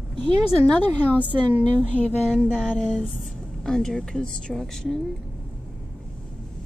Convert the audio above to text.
Here's another house in New Haven that is under construction.